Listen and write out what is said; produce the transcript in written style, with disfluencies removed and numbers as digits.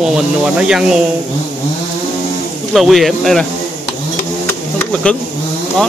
Mình và nó văng rất là nguy hiểm. Đây nè, nó rất là cứng. Đó.